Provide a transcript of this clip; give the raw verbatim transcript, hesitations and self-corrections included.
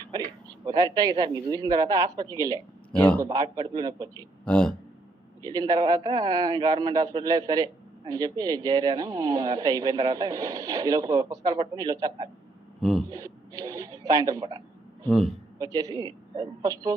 మరి ఒకసారి ఇట్టాగే సార్, మీరు చూసిన తర్వాత హాస్పిటల్కి వెళ్ళా, ఆ. బాగా కడుపులో నొప్పి వచ్చి ఆ, వెళ్ళిన తర్వాత గవర్నమెంట్ హాస్పిటలే సరే అని చెప్పి చేరాను. అంతా అయిపోయిన తర్వాత వీళ్ళు పుస్తకాలు పట్టుకుని వీళ్ళు వచ్చేస్తున్నారు ఉమ్, సాయంత్రం పూట. ఉమ్. వచ్చేసి ఫస్ట్ రోజు.